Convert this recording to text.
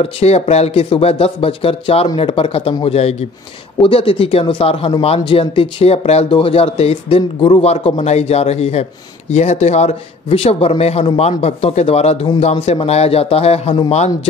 6 अप्रैल की सुबह 10:04 पर खत्म हो जाएगी। उदय तिथि के अनुसार हनुमान जयंती 6 अप्रैल 2023 दिन गुरुवार को मनाई जा रही है। यह त्यौहार विश्व भर में हनुमान भक्तों के द्वारा धूमधाम से मनाया जाता है। हनुमान।